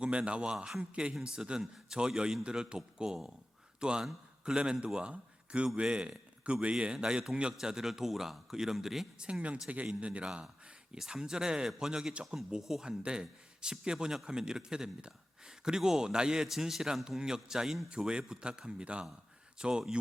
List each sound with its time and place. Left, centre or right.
0.0 s a man's voice: right; by 9.0 s centre
9.1 s speech: centre
9.6 s a man's voice: right
10.9 s speech: centre